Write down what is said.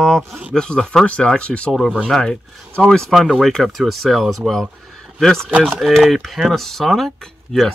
This was the first sale I actually sold overnight. It's always fun to wake up to a sale as well. This is a Panasonic. Yes.